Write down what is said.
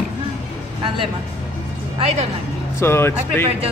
And lemon. I don't like it. So it's I prefer